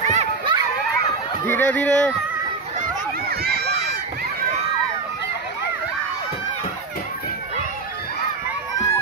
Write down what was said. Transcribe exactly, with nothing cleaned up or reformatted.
ধীরে ধীরে।